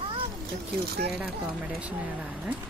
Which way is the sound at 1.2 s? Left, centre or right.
Right.